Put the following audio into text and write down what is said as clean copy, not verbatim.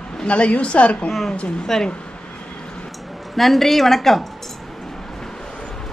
நல்லா யூஸாக இருக்கும். சரிங்க. நன்றி, வணக்கம்.